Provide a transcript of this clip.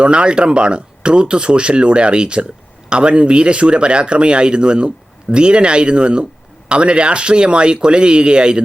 Donald ട്രംപാണ് truth സോഷ്യലിലൂടെ അറിയിച്ചത്. അവൻ വീരശൂര പരാക്രമിയായിരുന്നുവെന്നും ധീരനായിരുന്നുവെന്നും അവനെ രാഷ്ട്രീയമായി കൊല ചെയ്യുകയായിരുന്നു.